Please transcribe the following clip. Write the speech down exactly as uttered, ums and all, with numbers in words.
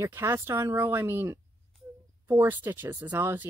Your cast on row, I mean, four stitches is all you